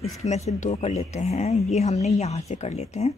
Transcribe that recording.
इसमें से दो कर लेते हैं, ये हमने यहाँ से कर लेते हैं।